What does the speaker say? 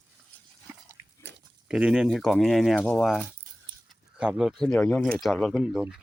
ก็สิเน้นเฮ็ดกองใหญ่ๆ แหน่ เพราะว่าขับรถคนเดียว โยนให้จอดรถคนโดน